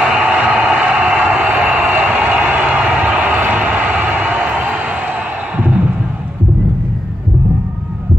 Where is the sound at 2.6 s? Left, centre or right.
Right.